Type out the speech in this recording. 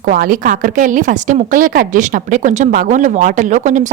కాకరకాయల్ని first ముక్కలుగా cut చేసినప్పుడే కొంచెం బగోన్లో వాటర్లో కొంచెం.